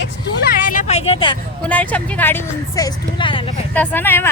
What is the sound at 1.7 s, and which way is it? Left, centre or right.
Speech, centre.